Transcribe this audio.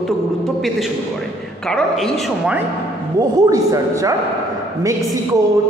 গুরুত্ব পেতে শুরু করে, কারণ এই সময় বহু রিসার্চার মেক্সিকো,